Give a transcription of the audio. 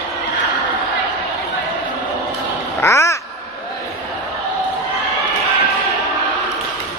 Ah!